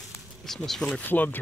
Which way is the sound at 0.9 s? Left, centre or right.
Left.